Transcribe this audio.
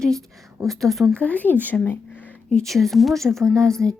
У стосунках з іншими, і чи зможе вона знайти